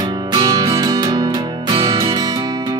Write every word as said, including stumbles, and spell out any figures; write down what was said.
(no speech)